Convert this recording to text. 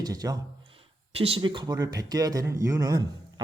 죠. PCB 커버를 벗겨야 되는 이유는